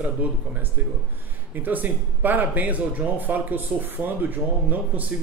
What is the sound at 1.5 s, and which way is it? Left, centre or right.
Speech, right.